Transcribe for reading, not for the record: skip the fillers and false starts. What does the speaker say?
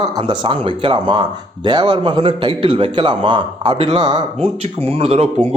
அந்த சாங் வைக்கலாமா, தேவர் மகனு டைட்டில் வைக்கலாமா அப்படின்லாம் மூச்சுக்கு 300 தடவை பொங்கு.